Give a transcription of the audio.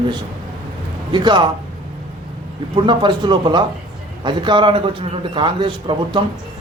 సన్నివేశం. ఇక ఇప్పుడున్న పరిస్థితి లోపల అధికారానికి వచ్చినటువంటి కాంగ్రెస్ ప్రభుత్వం.